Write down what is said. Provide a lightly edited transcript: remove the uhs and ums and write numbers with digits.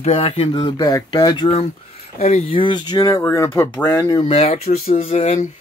Back into the back bedroom. Any used unit, we're going to put brand new mattresses in.